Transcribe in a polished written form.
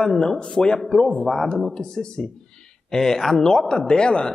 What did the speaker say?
Não foi aprovada no TCC. A nota dela